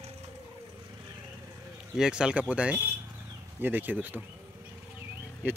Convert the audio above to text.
ये 1 साल का पौधा है। ये देखिए दोस्तों, ये।